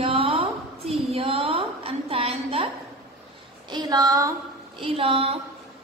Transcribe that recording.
Tu as أنت عندك. Il a، il a.